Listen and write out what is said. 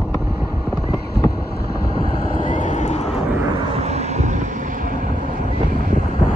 (no speech)